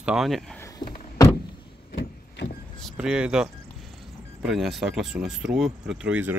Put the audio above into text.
Stanje sprijeda, prednja stakla su na struju, retrovizor.